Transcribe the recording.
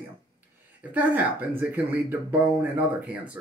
If that happens, it can lead to bone and other cancers.